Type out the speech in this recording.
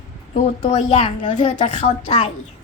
ดูตัวอย่างแล้วเธอจะเข้าใจ